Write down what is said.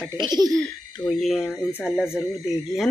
तो ये इंशाअल्लाह ज़रूर देगी, है ना।